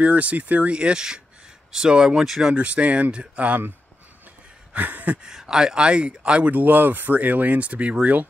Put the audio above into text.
Conspiracy theory-ish. So I want you to understand, I would love for aliens to be real.